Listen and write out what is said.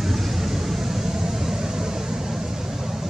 (no speech)